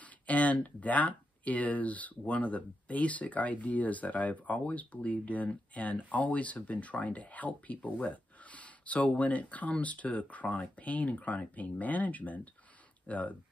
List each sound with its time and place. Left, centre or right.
0.0 s speech: left